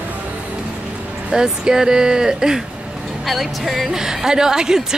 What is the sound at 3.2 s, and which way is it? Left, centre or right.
Speech, centre.